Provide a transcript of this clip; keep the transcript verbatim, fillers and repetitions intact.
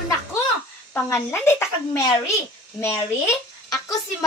Nako, panganlan di takag Mary. Mary, ako si.